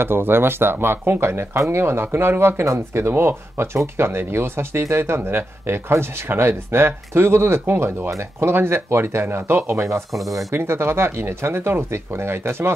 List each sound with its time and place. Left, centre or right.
0.0 s speech: right
3.1 s speech: right
10.5 s speech: right